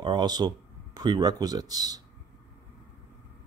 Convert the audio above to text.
Are also prerequisites.